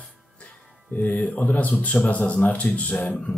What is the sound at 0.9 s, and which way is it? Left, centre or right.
Speech, left.